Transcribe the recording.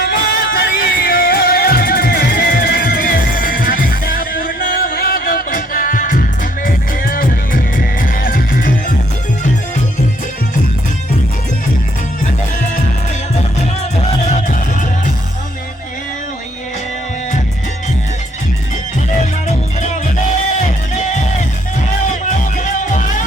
માથરીઓ. પૂર્ણ વાઘ બકા અમે કહેવાઈએ. અમે કહેવાઈએ. અરે મારો ઉંદરા વડે.